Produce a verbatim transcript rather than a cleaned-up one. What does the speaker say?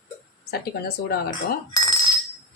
சட்டி கொஞ்சம் சூடாகட்டும்.